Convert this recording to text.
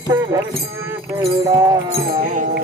भरती बेड़ा।